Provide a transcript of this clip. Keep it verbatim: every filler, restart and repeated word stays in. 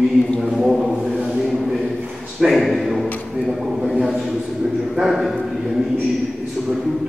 In modo veramente splendido nell'accompagnarci queste due giornate, tutti gli amici e soprattutto